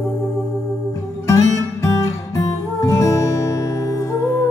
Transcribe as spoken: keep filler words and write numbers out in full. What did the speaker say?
(no speech)